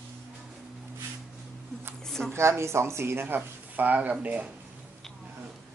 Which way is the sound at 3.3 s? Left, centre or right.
Right.